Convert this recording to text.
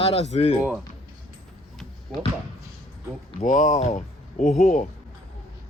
Рази. О. Опа. Вау! Ого!